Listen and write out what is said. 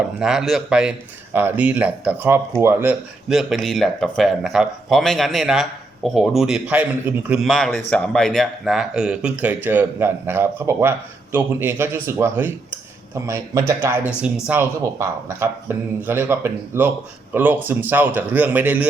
นะเลือกไป relax กับครอบครัวเลือกไป relax กับแฟนนะครับ เพราะไม่งั้นเนี่ยนะโอ้โหดูดิไพ่มันอึมครึมมากเลย3ใบเนี้ยนะเออเพิ่งเคยเจอกันนะครับเขาบอกว่าตัวคุณเองก็รู้สึกว่าเฮ้ย ทำไมมันจะกลายเป็นซึมเศร้าซะเปล่าๆนะครับเป็นเขาเรียกว่าเป็นโรคซึมเศร้าจากเรื่องไม่ได้เรื่อง